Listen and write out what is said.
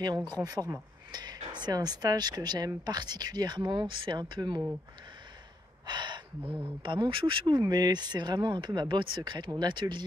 En grand format. C'est un stage que j'aime particulièrement, c'est un peu mon, pas mon chouchou, mais c'est vraiment un peu ma botte secrète, mon atelier.